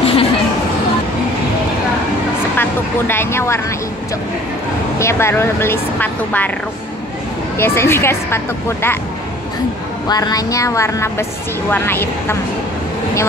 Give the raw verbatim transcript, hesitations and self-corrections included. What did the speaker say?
Sepatu kudanya warna hijau. Dia baru beli sepatu baru. Biasanya kan sepatu kuda warnanya warna besi, warna hitam. Ini.